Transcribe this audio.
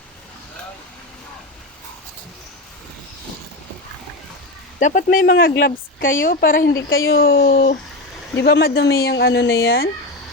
Dapat may mga gloves kayo para hindi kayo, di ba madumi yung ano na yan?